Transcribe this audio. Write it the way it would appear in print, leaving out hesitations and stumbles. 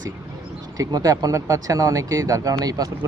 ঠিকমতো অ্যাপয়েন্টমেন্ট পাচ্ছে না অনেকেই, যার কারণে ই পাসপোর্ট।